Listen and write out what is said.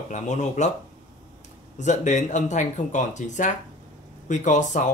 Là monoblock, dẫn đến âm thanh không còn chính xác. Quy có 6